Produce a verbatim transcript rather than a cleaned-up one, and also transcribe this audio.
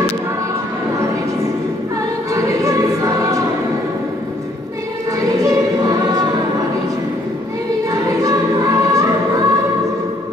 I don't think we can solve them. Maybe we can keep quiet. Maybe now we got problems.